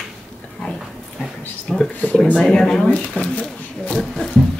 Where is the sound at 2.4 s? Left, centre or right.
Centre.